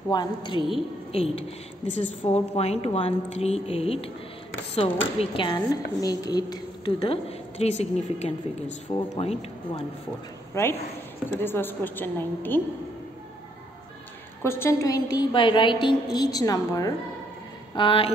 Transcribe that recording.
138. This is 4.138. So we can make it to the three significant figures, 4.14, right? So this was question 19. Question 20, by writing each number in